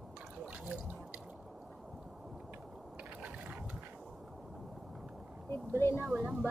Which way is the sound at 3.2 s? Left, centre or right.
Right.